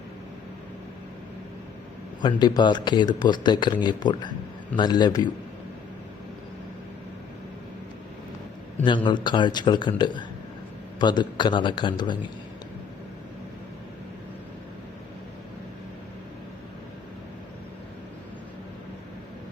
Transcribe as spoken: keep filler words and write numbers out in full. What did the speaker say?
വണ്ടി പാർക്ക് ചെയ്ത് പുറത്തേക്കിറങ്ങിയപ്പോൾ നല്ല വ്യൂ. ഞങ്ങൾ കാഴ്ചകൾ കണ്ട് പതുക്കെ നടക്കാൻ തുടങ്ങി.